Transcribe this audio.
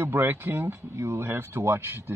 Braking, you have to watch the